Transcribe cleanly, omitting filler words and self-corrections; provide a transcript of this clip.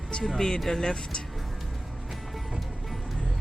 Should be the left.